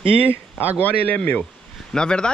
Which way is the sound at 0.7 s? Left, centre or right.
Left.